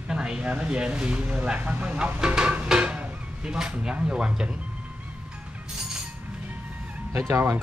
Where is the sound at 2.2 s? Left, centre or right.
Centre.